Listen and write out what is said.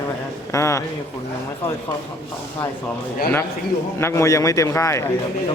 ไม่มีคนยังไม่เข้าค่ายซ้อมเลย นักมวยยังไม่เต็มค่าย ใช่ครับ.